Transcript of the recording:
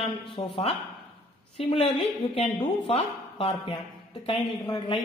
So far. Similarly, you can do for warp yarn. The kind.